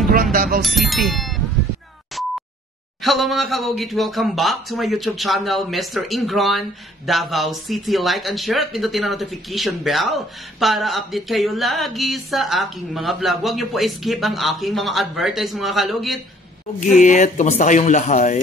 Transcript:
Ingrown Davao City. Hello mga kalugit! Welcome back to my YouTube channel, Mr. Ingrown Davao City. Like and share at pindutin ang notification bell para update kayo lagi sa aking mga vlog. Huwag niyo po skip ang aking mga advertise, mga kalugit. Kalugit, kamusta kayong lahat?